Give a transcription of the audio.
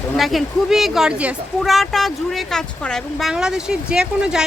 দেখেন খুবই গর্জিয়াস, পুরাটা জুড়ে কাজ করা এবং বাংলাদেশের যে কোনো জায়গায়।